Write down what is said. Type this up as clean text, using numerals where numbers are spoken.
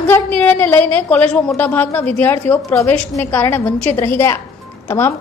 અંગત નિર્ણયને લઈને કોલેજમાં મોટાભાગના વિદ્યાર્થીઓ પ્રવેશને કારણે વંચિત રહી ગયા. તમામ.